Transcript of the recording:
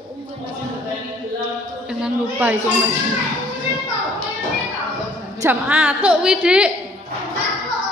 Jangan lupa itu Mas. Jam atuk wi, Dik.